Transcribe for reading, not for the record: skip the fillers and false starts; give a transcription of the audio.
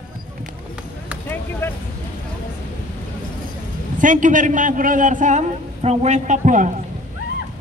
Thank you very much, Brother Sam from West Papua.